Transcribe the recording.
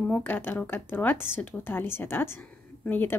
ቀጠሮ ቀጥሯት ስጦታ ሊሰጣት።